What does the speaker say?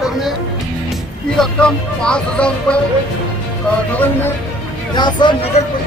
करणे, ती रक्कम 5,000 रुपये ठरवणे. यासह नगर.